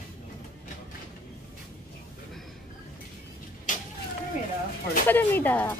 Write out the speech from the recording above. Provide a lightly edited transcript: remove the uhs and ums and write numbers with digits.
Goedemiddag.